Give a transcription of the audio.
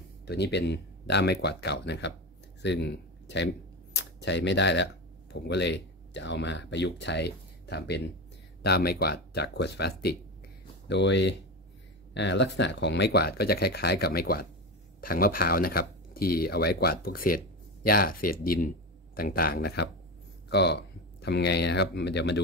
ตัวนี้เป็นด้ามไม้กวาดเก่านะครับ ซึ่งใช้ไม่ได้แล้ว ผมก็เลยจะเอามาประยุกต์ใช้ทำเป็น ด้ามไม้กวาดจากขวดพลาสติก โดย ลักษณะของไม้กวาดก็จะคล้ายๆ กับไม้กวาด ทางมะพร้าวนะครับ ที่เอาไว้กวาดพวกเศษหญ้าเศษดินต่างๆนะครับ ก็ทำไงนะครับ เดี๋ยวมาดู